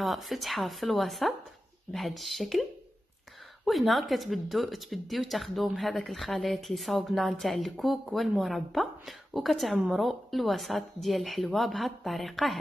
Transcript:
فتحه في الوسط بهذا الشكل. وهنا تبديو تاخذوا هذاك الخليط اللي صاوبنا نتاع الكوك والمربى وكتعمروا الوسط ديال الحلوة بهذه الطريقة.